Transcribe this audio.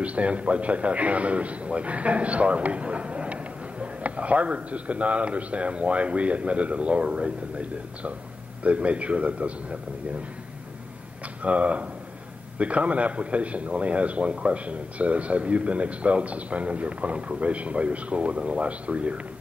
Stands by checkout counters like Star Weekly. Harvard just could not understand why we admitted at a lower rate than they did, so they've made sure that doesn't happen again. The common application only has one question. It says, have you been expelled, suspended, or put on probation by your school within the last 3 years?